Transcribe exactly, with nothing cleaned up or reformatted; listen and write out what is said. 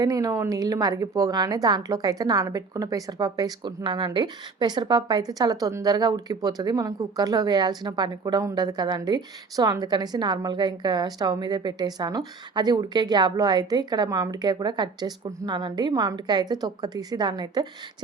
నేను నీళ్లు మరిగిపోగానే దాంట్లోకైతే నానబెట్టుకున్న పెసరపప్పు వేసుకుంటున్నానండి. పెసరపప్పు అయితే చాలా తొందరగా ఉడికిపోతుంది, మనం కుక్కర్లో వేయాల్సిన పని కూడా ఉండదు కదండి. సో అందుకనేసి నార్మల్గా ఇంకా స్టవ్ మీదే పెట్టేశాను. అది ఉడికే గ్యాప్లో అయితే ఇక్కడ మామిడికాయ కూడా కట్ చేసుకుంటున్నానండి. మామిడికాయ అయితే తొక్క తీసి దాన్ని అయితే